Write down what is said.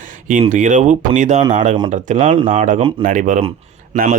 இன்று இரவு புனிதா நாடக மன்றத்தினால் நாடகம் நடைபெறும். நமது.